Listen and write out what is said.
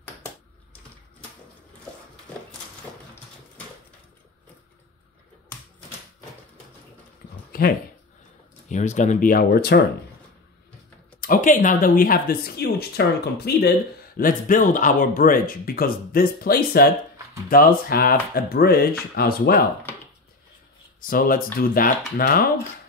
Okay, here's gonna be our turn. Okay, now that we have this huge turn completed, let's build our bridge, because this playset does have a bridge as well. So let's do that now.